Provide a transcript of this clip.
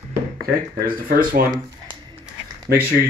Okay, there's the first one. Make sure you